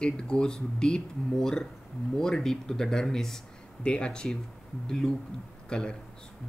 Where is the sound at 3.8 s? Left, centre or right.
Left.